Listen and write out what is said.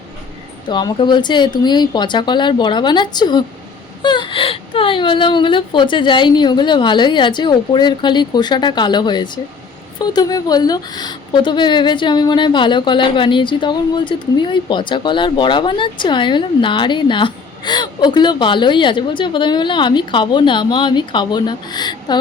তো আমাকে বলছে, তুমি ওই পচা কলার বড়া বানাচ্ছ? তো আমি বললাম, ওগুলো পচে যায়নি, ওগুলো ভালোই আছে, ওপরের খালি খোসাটা কালো হয়েছে। প্রথমে বললো, প্রথমে ভেবেছে আমি মনে হয় ভালো কলার বানিয়েছি, তখন বলছে তুমি ওই পচা কলার বড়া বানাচ্ছ? আমি বললাম, না রে না, ওগুলো ভালোই আছে। বলছে, প্রথমে বললাম আমি খাবো না মা, আমি খাবো না। তখন।